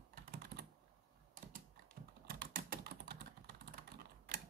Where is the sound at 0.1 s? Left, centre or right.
Right.